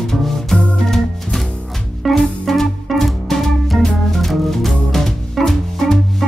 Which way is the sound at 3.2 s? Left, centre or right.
Centre.